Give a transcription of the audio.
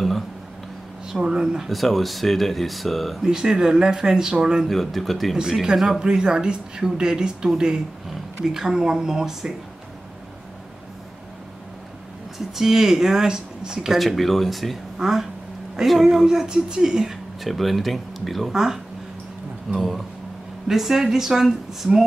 No? Swollen. That's why I would say that his. You say the left hand swollen. He got difficulty in breathing. He cannot breathe. This few days, this 2 days, become one more sick. Cici, yeah, she can check below and see. Huh? Ayo, ayo, ayo, cici. Check below anything below? Huh? No. They say this one smooth.